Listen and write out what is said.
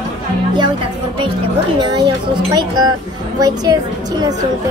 Ia uitați, vorbește. Bună, eu sunt Scoică. Voi cine sunteți?